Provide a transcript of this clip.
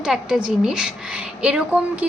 একটা জিনিস, এরকম।